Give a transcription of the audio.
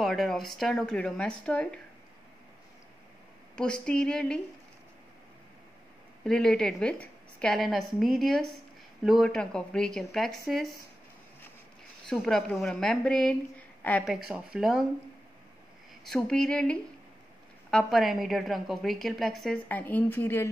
Border of sternocleidomastoid, posteriorly related with scalenus medius, lower trunk of brachial plexus, suprapleural membrane, apex of lung, superiorly upper and medial trunk of brachial plexus, and inferiorly.